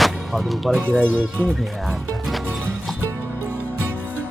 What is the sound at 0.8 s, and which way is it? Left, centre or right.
Speech, left.